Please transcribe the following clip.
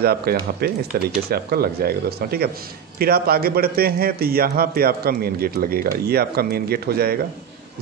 आपका यहाँ पे इस तरीके से आपका लग जाएगा दोस्तों, ठीक है। फिर आप आगे बढ़ते हैं तो यहाँ पे आपका मेन गेट लगेगा, ये आपका मेन गेट हो जाएगा।